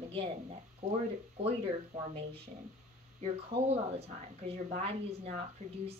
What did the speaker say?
Again, that goiter formation. You're cold all the time because your body is not producing.